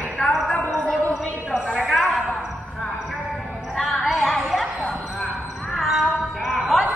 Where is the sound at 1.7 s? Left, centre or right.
Centre.